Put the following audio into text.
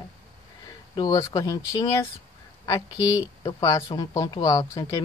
Duas correntinhas. Aqui eu faço um ponto alto sem terminar.